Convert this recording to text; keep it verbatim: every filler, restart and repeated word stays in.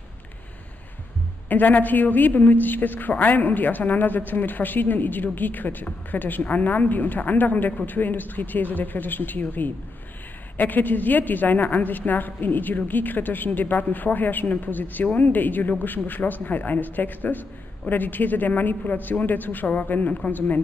In seiner Theorie bemüht sich Fiske vor allem um die Auseinandersetzung mit verschiedenen ideologiekritischen Annahmen, wie unter anderem der Kulturindustriethese der kritischen Theorie. Er kritisiert die seiner Ansicht nach in ideologiekritischen Debatten vorherrschenden Positionen der ideologischen Geschlossenheit eines Textes oder die These der Manipulation der Zuschauerinnen und Konsumenten.